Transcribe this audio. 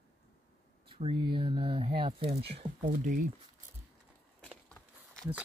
3.5 inch OD. This